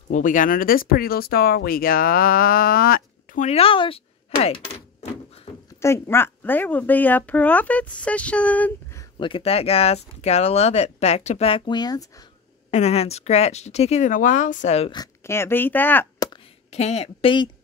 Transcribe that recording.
What we got under this pretty little star? We got $20. Hey, I think right there will be a profit session. Look at that, guys. Gotta love it. Back-to-back wins. And I hadn't scratched a ticket in a while, so can't beat that. Can't beat